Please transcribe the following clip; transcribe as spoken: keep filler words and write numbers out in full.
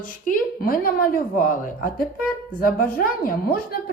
Очки ми намалювали, а тепер за бажанням можна.